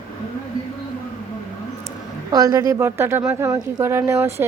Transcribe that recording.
Already ভর্তাটা মাখামাখি করা নেওয়া শেষ।